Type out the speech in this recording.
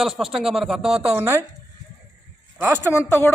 చాలా స్పష్టంగా మనకు అర్థమవుతూ ఉన్నాయి. రాష్ట్రం అంతా కూడా.